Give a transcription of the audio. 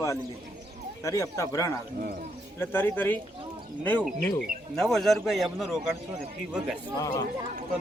આલી લીધી, તરી હપ્તા ભરણ આવે એટલે તરી તરી 90. 90. 9,000 રૂપિયા એમનું રોકાણ શું છે ફી વગર. તો.